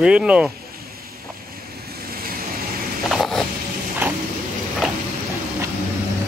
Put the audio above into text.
Ngwino.